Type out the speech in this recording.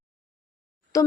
তো।